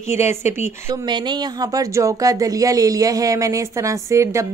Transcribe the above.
की रेसिपी। तो मैंने यहाँ पर जौ का दलिया ले लिया है। मैंने इस तरह से डब्बे